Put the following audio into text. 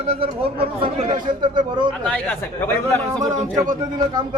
जर फोन करून सांगितलं असेल तर ते बरोबर आता ऐका साहेब, हे बघा, उदाहरण समोर आम्हाला आमच्या पद्धतीनं काम.